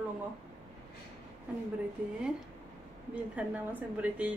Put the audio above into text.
Ani bwrwi twi, bini thani nama se bwrwi twi.